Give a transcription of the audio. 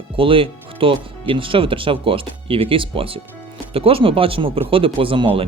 Коли, хто і на що витрачав кошти, і в який спосіб. Також ми бачимо приходи по замовленню.